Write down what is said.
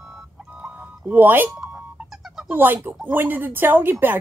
What? Like, when did the town get back